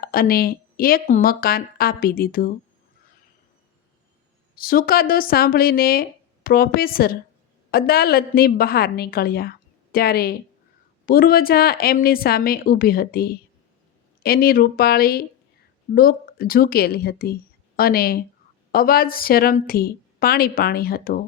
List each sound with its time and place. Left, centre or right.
0.0 s speech: left
4.5 s speech: left